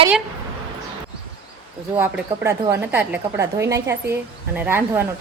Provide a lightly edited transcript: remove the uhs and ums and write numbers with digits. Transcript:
આર્યન, તો જો આપણે કપડાં ધોવા નતા એટલે કપડાં ધોઈ નાખ્યા છે અને રાંધવાનો.